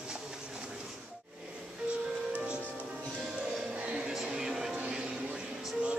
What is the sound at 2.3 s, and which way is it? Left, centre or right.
Music, right.